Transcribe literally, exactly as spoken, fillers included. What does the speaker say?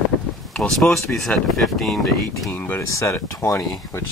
Well, it's supposed to be set to fifteen to eighteen, but it's set at twenty, which